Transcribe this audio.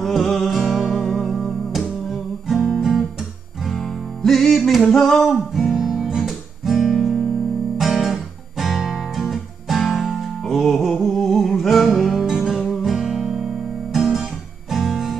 Leave me alone. Oh, love.